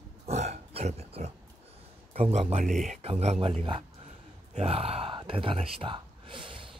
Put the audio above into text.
그러면 그럼 건강관리가 야, 대단하시다.